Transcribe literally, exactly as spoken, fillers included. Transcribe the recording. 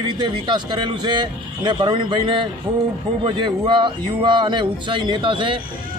રીતે વિકાસ કરેલું છે અને પ્રવીણભાઈને ખૂબ ખૂબ જે યુવા યુવા અને ઉત્સાહી નેતા છે.